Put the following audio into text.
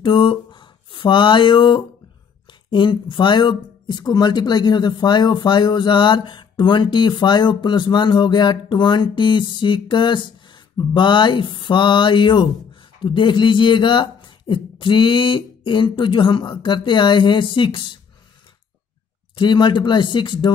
To 5 in 5 इसको multiply किया तो 5 5 are 25 plus 1 हो गया 26 बाई 5। तो देख लीजिएगा 3 इंटू जो हम करते आए हैं 6, 3 मल्टीप्लाई 6।